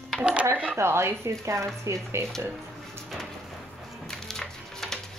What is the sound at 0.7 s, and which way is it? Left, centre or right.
Speech, right.